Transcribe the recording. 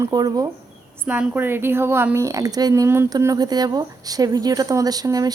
করব, স্নান করে রেডি হব। আমি এক জায়গায় নিমন্ত্রণ খেতে যাব, সে ভিডিওটা তোমাদের সঙ্গে আমি।